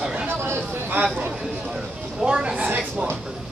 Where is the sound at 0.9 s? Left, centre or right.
Right.